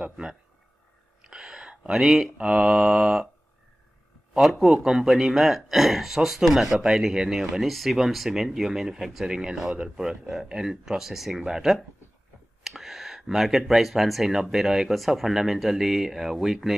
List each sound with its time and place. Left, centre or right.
1.2 s a sound: centre
2.3 s speech: right
4.4 s speech: centre